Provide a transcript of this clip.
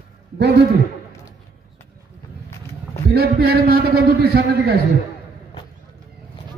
গন্ধুটি বিনোদ বিহারী মাহাতো গন্ধুটির সামনের দিকে আসবে।